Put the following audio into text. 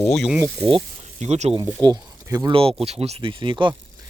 욕 먹고 이것저것 먹고 배불러 갖고 죽을 수도 있으니까.